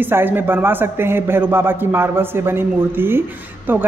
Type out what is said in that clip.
Size में बनवा सकते हैं भैरव बाबा की मार्बल से बनी मूर्ति। तो।